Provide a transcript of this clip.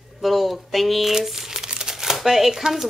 Little thingies. But it comes